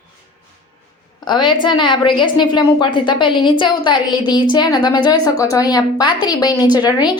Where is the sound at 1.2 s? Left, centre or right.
Centre.